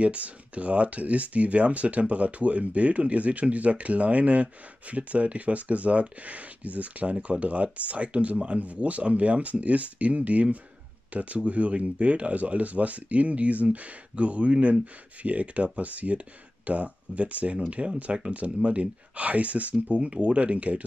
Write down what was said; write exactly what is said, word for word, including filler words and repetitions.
Jetzt Grad ist die wärmste Temperatur im Bild und ihr seht schon, dieser kleine Flitzer, hätte ich was gesagt, dieses kleine Quadrat zeigt uns immer an, wo es am wärmsten ist in dem dazugehörigen Bild. Also alles, was in diesem grünen Viereck da passiert, da wetzt er hin und her und zeigt uns dann immer den heißesten Punkt oder den kältesten.